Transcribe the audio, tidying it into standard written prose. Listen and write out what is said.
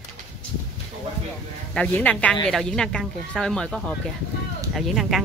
Đạo diễn đang căng kìa, đạo diễn đang căng kìa. Sao em mời có hộp kìa. Đạo diễn đang căng.